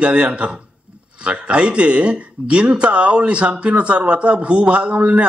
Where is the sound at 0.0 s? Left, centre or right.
Right.